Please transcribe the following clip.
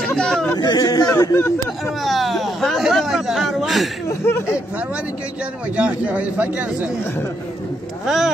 Pharwa, pharwa. Pharwani ke kyan mo ja ke hoy fakir se.